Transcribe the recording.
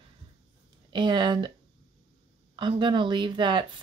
And I'm going to leave that.